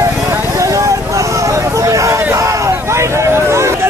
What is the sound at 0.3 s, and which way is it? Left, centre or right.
Vehicle, right.